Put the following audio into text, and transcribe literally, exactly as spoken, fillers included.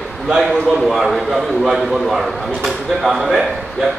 উলাই কৰিব নোৱাৰোঁ, এইটো আমি উৰুৱাই দিব নোৱাৰোঁ। আমি কৈছোঁ যে তাৰমানে ইয়াত।